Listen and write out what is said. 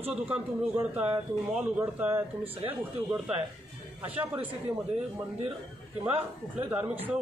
तुमचं दुकान तुम्ही उघडताय, तुम्ही मॉल उघडताय, तुम्ही सगळ्या गोष्टी उघडताय, अशा परिस्थितीमध्ये मंदिर किंवा कुठलंही धार्मिक स्थळ.